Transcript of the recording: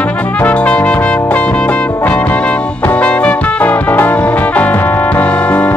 (no speech)